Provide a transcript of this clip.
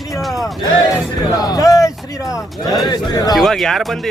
ಶ್ರೀರಾಮ್, ಜೈ ಶ್ರೀರಾಮ್. ಇವಾಗ ಯಾರು ಬಂದು?